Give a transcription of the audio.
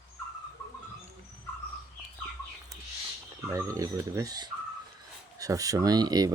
বাইরে এই পরিবেশ সবসময় এই।